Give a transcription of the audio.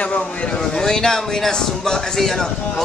Umuwi na, si Zumba, si ano,